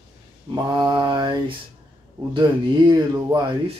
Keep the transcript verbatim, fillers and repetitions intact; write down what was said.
Mas o Danilo, o Ari.